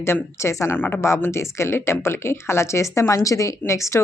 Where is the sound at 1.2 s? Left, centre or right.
Left.